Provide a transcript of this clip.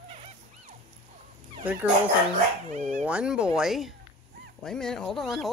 The girls and one boy. Wait a minute, hold on, hold.